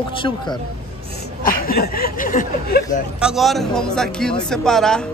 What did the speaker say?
Contigo, cara. Agora vamos aqui nos separar.